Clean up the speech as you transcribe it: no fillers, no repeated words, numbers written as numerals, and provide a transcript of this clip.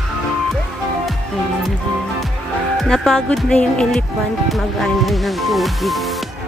Ayan. Napagod na yung elephant mag-ano ng tubig.